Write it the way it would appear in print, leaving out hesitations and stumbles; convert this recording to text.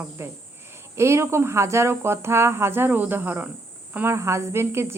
দেয়। এইরকম হাজারো কথা, হাজারো উদাহরণ। আমার হাজবেন্ডকে।